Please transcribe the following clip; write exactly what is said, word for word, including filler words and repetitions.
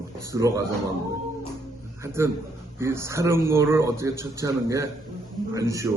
들어가서 막 하여튼 이 사는 거를 어떻게 처치하는 게 안 쉬워.